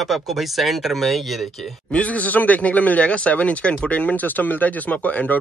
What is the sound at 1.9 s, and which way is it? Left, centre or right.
Speech, left.